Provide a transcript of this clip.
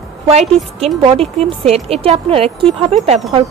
White skin body cream set এটি আপনারা কিভাবে ব্যবহার